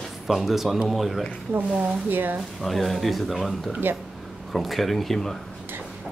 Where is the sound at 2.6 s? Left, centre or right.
Centre.